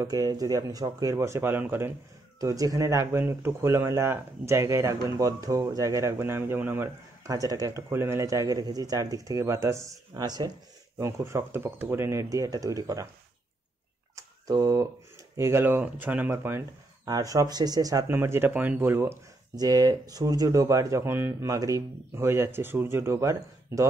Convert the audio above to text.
যদি আপনি শখের বসে পালন করেন তো যেখানে রাখবেন একটু খোলামেলা জায়গায় রাখবেন, বদ্ধ জায়গায় রাখবেন। আমি যেমন আমার খাঁচাটাকে একটা খোলামেলা জায়গায় রেখেছি, চারদিক থেকে বাতাস আসে এবং খুব শক্তপোক্ত করে নেট দিয়ে এটা তৈরি করা। তো এই গেল 6 নম্বর পয়েন্ট। আর সবশেষে 7 নম্বর যেটা পয়েন্ট বলবো, যে সূর্য ডোবার যখন মাগরিব হয়ে যাচ্ছে, সূর্য ডোবার 10